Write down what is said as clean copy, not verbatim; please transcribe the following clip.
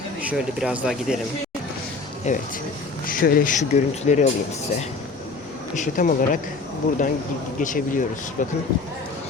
Şöyle biraz daha gidelim. Evet. Şöyle şu görüntüleri alayım size. İşte tam olarak buradan geçebiliyoruz. Bakın.